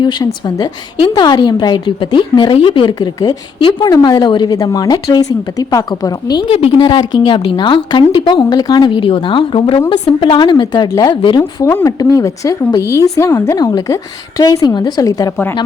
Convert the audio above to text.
Confusions வந்து இந்த ஆரி embroidery பற்றி நிறைய பேருக்கு இருக்குது. இப்போ நம்ம அதில் ஒரு விதமான ட்ரேசிங் பற்றி பார்க்க போகிறோம். நீங்கள் பிகினராக இருக்கீங்க அப்படின்னா கண்டிப்பாக உங்களுக்கான வீடியோ தான். ரொம்ப ரொம்ப சிம்பிளான மெத்தடில் வெறும் ஃபோன் மட்டுமே வச்சு ரொம்ப ஈஸியாக வந்து நான் உங்களுக்கு ட்ரேசிங் வந்து சொல்லித்தர போகிறேன்.